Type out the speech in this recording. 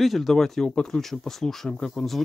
Давайте его подключим, послушаем, как он звучит.